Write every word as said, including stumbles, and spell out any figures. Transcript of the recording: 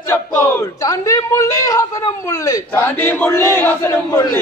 പ്പോൾ Chandy മുള്ളി ഹസനും മുള്ളി, Chandy മുള്ളി ഹസനും മുള്ളി.